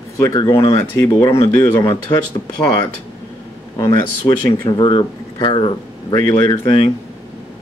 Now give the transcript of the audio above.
Flicker going on that T, but what I'm going to do is I'm going to touch the pot on that switching converter power regulator thing.